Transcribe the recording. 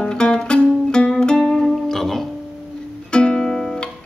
Pardon.